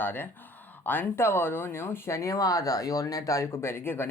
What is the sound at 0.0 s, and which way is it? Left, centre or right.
Speech, left.